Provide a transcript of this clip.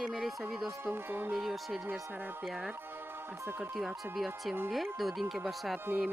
मेरे सभी दोस्तों को मेरी ओर से ढेर सारा प्यार। आशा करती हूँ आप सभी अच्छे होंगे। 2 दिन के बरसात ने।